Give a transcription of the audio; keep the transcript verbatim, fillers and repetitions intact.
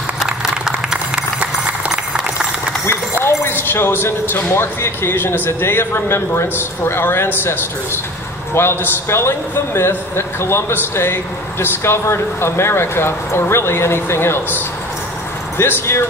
We've always chosen to mark the occasion as a day of remembrance for our ancestors, while dispelling the myth that Columbus Day discovered America or really anything else. This year,